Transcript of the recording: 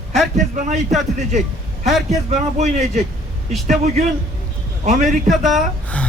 Herkes bana itaat edecek. Herkes bana boyun eğecek. İşte bugün Amerika'da.